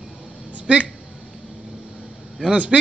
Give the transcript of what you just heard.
Speak. You wanna speak?